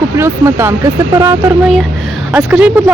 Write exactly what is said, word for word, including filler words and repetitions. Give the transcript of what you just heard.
Куплю сметанки сепараторної. А скажіть, будь ласка,